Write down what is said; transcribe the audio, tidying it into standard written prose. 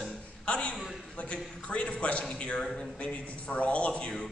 How do you, like a creative question here, and maybe for all of you,